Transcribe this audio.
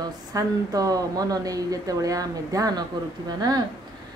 ଶାନ୍ତ ମନ ନେଇ ଯେତେବେଳେ ଆମେ ଧ୍ୟାନ କରୁଥିବା ନା।